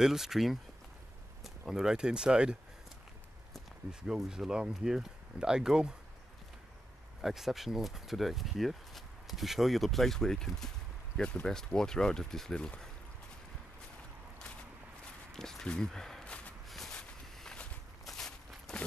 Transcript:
Little stream on the right hand side. This goes along here, and I go exceptional today here to show you the place where you can get the best water out of this little stream.